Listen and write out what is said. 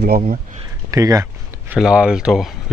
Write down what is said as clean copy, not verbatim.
Blog में, ठीक है। फ़िलहाल तो।